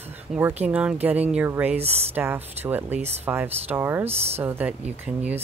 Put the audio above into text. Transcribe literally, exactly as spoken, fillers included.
Working on getting your raised staff to at least five stars so that you can use